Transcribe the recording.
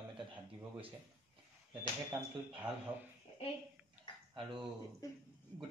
এটাত হাত দিব গৈছে, যাতে সেই কামটো ভাল হওক আৰু।